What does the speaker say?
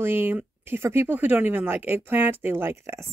For people who don't even like eggplant, they like this.